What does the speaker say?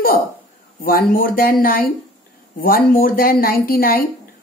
1 more than 9, 1 more than 99.